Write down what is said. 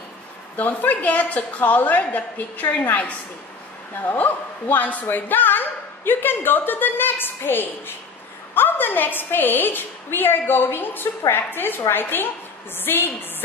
Don't forget to color the picture nicely. Now, once we're done, you can go to the next page. On the next page, we are going to practice writing zigzag.